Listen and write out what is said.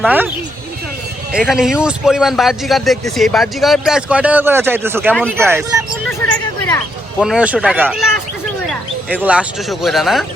না? এখানে হিউজ পরিমাণ বার্জিকার দেখতেছি। এই বার্জিকারের প্রাইস কয় টাকা করে চাইতেছো? কেমন প্রাইস? 1500 টাকা কইরা। 1500 টাকা। এগুলো 800 কইরা। এগুলো 800 কইরা না?